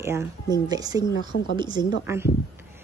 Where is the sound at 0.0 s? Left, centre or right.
Centre.